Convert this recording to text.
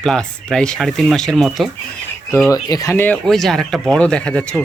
Plus, প্রায় 3.5 মাসের মতো। তো এখানে ওই যে আরেকটা বড় দেখা যাচ্ছে।